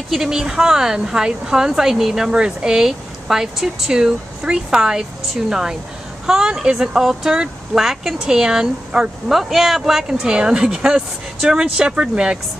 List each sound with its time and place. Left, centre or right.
0.1 s speech: centre